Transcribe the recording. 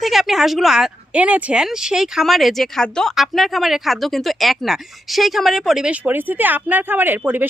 থেকে আপনি হাঁসগুলো এনেছেন সেই খামারে যে খাদ্য, আপনার খামারের খাদ্য কিন্তু এক না। সেই খামারের পরিবেশ পরিস্থিতি আপনার খামারের পরিবেশ।